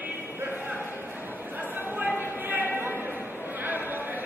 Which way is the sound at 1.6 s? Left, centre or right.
Right.